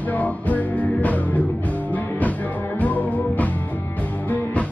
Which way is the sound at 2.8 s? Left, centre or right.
Left.